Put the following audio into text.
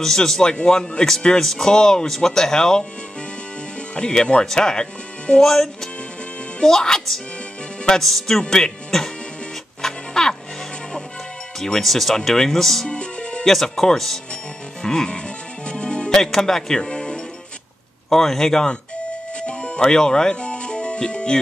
It's just like one experience close. What the hell? How do you get more attack? What? What? That's stupid. Do you insist on doing this? Yes, of course. Hey, come back here. Auron, hang on. Are you alright?